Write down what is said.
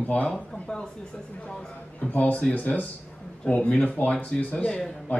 Compile? Compile CSS in JavaScript. Compile CSS or minified CSS? Yeah.